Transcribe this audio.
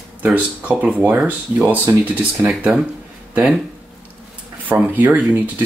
There's a couple of wires. You also need to disconnect them. Then from here you need to